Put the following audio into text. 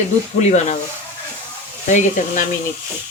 দুধ পুলি বানাবো, হয়ে গেছে, এখন নামিয়ে নিচ্ছি।